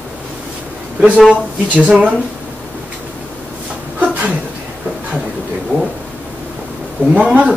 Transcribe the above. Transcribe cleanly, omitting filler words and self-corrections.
그래서 이 재성은 허탈해도 돼. 허탈해도 되고 공망마저.